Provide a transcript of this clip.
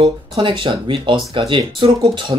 Connection, With Us까지 수록곡.